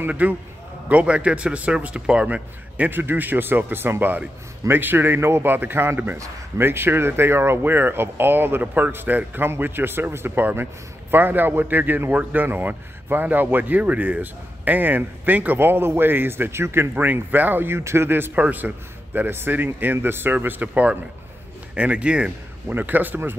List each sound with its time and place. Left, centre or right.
0.1 s a man's voice: right
2.9 s speech: right
16.9 s speech: right
18.3 s a man's voice: right
22.7 s speech: right